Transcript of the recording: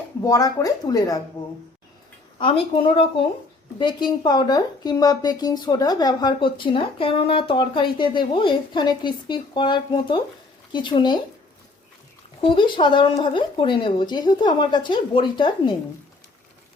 বড়া করে তুলে রাখবো। আমি কোনো রকম বেকিং পাউডার কিংবা বেকিং সোডা ব্যবহার করছি না, কেননা তরকারিতে দেব, এখানে ক্রিস্পি করার মতো কিছু নেই। খুবই সাধারণভাবে করে নেব, যেহেতু আমার কাছে বড়িটা নেই।